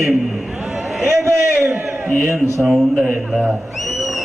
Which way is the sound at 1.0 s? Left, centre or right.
Right.